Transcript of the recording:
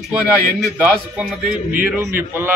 అవన్నీ దాచుకున్నది మీరు మీ పుల్ల.